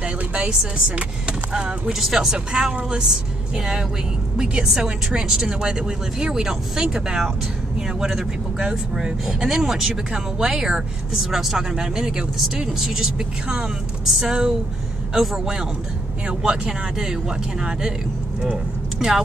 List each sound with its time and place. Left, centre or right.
0.0 s a sound: right
0.5 s a woman's voice: centre
14.2 s speech: centre
16.3 s a woman's voice: right